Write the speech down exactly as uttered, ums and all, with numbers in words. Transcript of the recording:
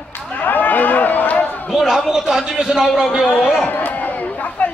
뭘 아무것도 안 주면서 나오라고요.